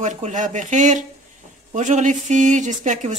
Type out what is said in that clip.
كلها بخير. Bonjour les filles, j'espère que vous